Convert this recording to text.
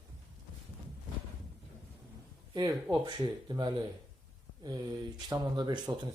Ev opşi deməli 2,5 sotun.